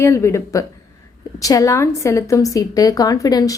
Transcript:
விடுப்பு, செலான் செலுத்தும் சீட்டு, கான்ஃபிடென்ஷியல்.